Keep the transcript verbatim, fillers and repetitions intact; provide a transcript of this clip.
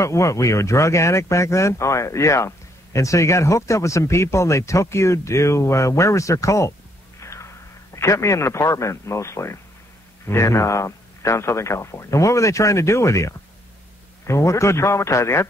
What, were you a drug addict back then? Oh, I, yeah. And so you got hooked up with some people, and they took you to, uh, where was their cult? They kept me in an apartment, mostly, mm-hmm. in uh, down Southern California. And what were they trying to do with you? And what good? Traumatizing. I